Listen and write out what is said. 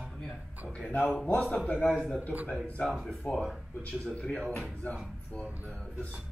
Yeah. Okay, now most of the guys that took the exam before, which is a 3-hour exam for this.